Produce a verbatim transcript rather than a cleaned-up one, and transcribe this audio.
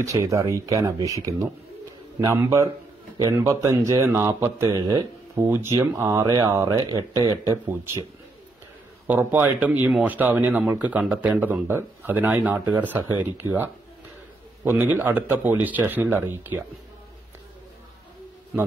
ചെയ്തറിയിക്കാൻ അപേക്ഷിക്കുന്നു. നമ്പർ എൺപത്തഞ്ച് നാൽപ്പത്തേഴ് പൂജ്യം ആറ് ആറ് എട്ട് എട്ട് പൂജ്യം. ഉറപ്പായിട്ടും ഈ മോഷ്ടാവിനെ നമ്മൾക്ക് കണ്ടെത്തേണ്ടതുണ്ട്. അതിനായി നാട്ടുകാർ സഹകരിക്കുക. ഒന്നുകിൽ അടുത്ത പോലീസ് സ്റ്റേഷനിൽ അറിയിക്കുക.